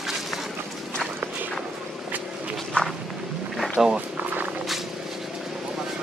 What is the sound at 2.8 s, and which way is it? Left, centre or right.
Walk, left.